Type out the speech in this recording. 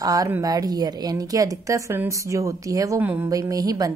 are made here, यानी कि अधिकतर फिल्म्स जो होती है वो मुंबई में ही बनती।